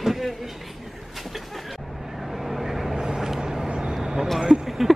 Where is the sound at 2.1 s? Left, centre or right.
Centre.